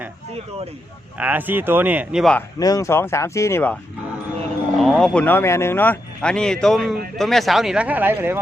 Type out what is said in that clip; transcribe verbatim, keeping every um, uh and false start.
สี่ตัวนี่ อ่าสี่ตัวนี่นี่บ่หนึ่งสองสามสี่นี่บ่ อ๋อผุนเนาะแม่หนึ่งเนาะอันนี้ตัวตัวแม่สาวนี่ราคาอะไรไปเลย?